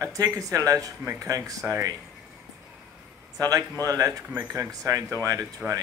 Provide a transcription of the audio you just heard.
I think it's electric mechanic siren. So I like more electric mechanic siren than electronic.